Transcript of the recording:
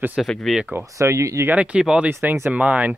Specific vehicle. So you got to keep all these things in mind.